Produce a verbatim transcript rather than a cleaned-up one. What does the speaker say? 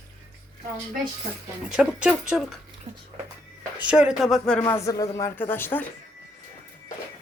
Tamam, beş dakika. Çabuk çabuk çabuk. Şöyle tabaklarımı hazırladım arkadaşlar.